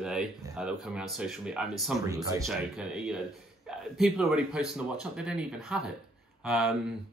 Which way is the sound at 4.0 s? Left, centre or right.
Centre.